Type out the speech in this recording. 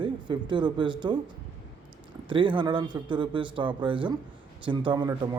₹50 to ₹350 top price in Chintamani tomato.